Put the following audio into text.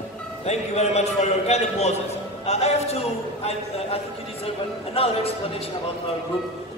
Thank you very much for your kind applauses. I think you deserve another explanation about our group.